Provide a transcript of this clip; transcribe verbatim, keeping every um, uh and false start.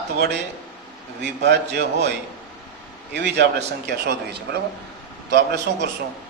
વડે વિભાજ્ય હોય એવી જ આપણે સંખ્યા શોધવી છે, બરાબર? તો આપણે શું કરશું?